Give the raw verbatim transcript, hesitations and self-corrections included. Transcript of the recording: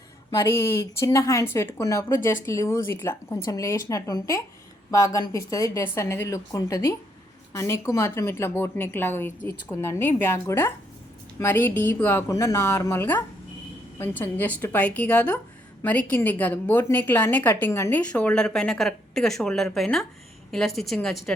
మరి చిన్న హ్యాండ్స్ పెట్టుకున్నప్పుడు జస్ట్ లూజ్ ఇట్లా కొంచెం లేచినట్టు ఉంటే బాగా కనిపిస్తుంది, డ్రెస్ అనేది లుక్ ఉంటుంది. ఆ నెక్ మాత్రం ఇట్లా బోట్ నెక్ లాగా ఇచ్చుకుందండి. బ్యాక్ కూడా మరీ డీప్ కాకుండా నార్మల్గా కొంచెం జస్ట్ పైకి కాదు, మరీ కిందికి కాదు, బోట్ నెక్ లానే కటింగ్ అండి. షోల్డర్ పైన కరెక్ట్గా షోల్డర్ పైన ఇలా స్టిచ్చింగ్ వచ్చేటట్టు.